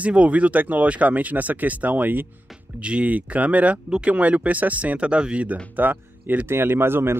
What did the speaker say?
Desenvolvido tecnologicamente nessa questão aí de câmera do que um Helio P60 da vida, tá? E ele tem ali mais ou menos